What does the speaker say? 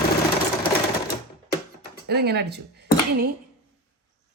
ഇതിങ്ങനെ അടിച്ചു. ഇനി